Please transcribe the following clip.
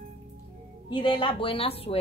Y de la buena suerte.